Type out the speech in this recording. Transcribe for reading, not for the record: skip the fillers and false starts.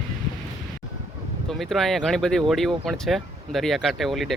તો મિત્રો, અહીંયા ઘણી બધી હોડીઓ પણ છે દરિયાકાંઠે હોલિડે.